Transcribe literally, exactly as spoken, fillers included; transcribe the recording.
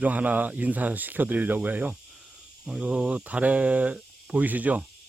하나 인사시켜 드리려고 해요. 어, 요 달에 보이시죠?